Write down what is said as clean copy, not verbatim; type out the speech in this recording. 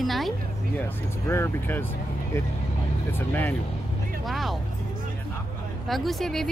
Yes, it's rare because it's a manual. Wow. Bagus ya, baby.